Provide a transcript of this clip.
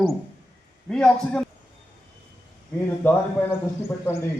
మీ oxygen మీరు దానిపైన దృష్టి పెట్టండి.